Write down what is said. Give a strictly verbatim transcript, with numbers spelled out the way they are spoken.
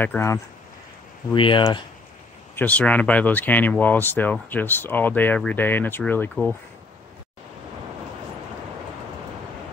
Background. We uh just surrounded by those canyon walls still, just all day, every day, and it's really cool.